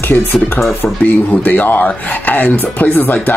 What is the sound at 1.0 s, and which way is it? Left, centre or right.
Speech, left.